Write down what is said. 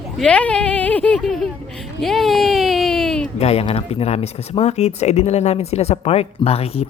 Yay! Yay! Gaya nga ng pinramis ko sa mga kids ay dinala namin sila sa park. Makikita